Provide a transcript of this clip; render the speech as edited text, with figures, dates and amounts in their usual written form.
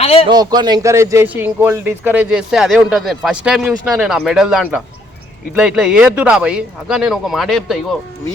నువ్వు ఒక్కరిని ఎంకరేజ్ చేసి ఇంకోళ్ళు డిస్కరేజ్ చేస్తే అదే ఉంటుంది. నేను ఫస్ట్ టైం చూసినా నేను ఆ మెడల్ దాంట్లో ఇట్లా ఇట్లా ఏద్దు రా భయ్. అక్క నేను ఒక మాట చెప్తా, ఇగో.